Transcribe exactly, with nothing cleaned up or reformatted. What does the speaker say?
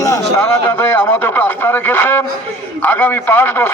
তারা যাতে আমাদের উপর আস্থা রেখেছেন, আগামী পাঁচ বছর।